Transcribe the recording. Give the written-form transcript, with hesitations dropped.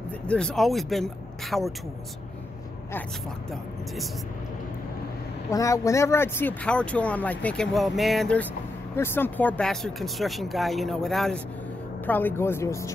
There's always been power tools. That's fucked up. Whenever I'd see a power tool, I'm like thinking, well, man, there's some poor bastard construction guy, you know, without his, probably goes to his